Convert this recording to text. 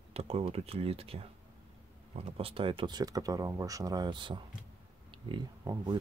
Такой вот утилитки. Можно поставить тот цвет, который вам больше нравится. И он будет.